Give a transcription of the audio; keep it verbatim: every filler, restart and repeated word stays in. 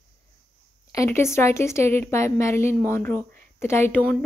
And it is rightly stated by Marilyn Monroe that I don't